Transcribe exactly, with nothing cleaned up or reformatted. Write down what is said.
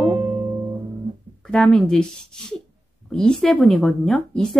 그 다음에 이제 이세븐이거든요.